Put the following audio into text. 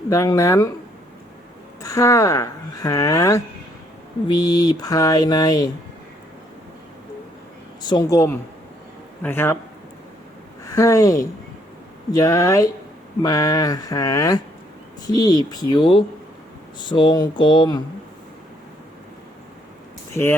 ดังนั้น ถ้าหา v ภายใน ทรงกลม นะครับ ให้ ย้ายมาหา ที่ผิว ทรงกลม แท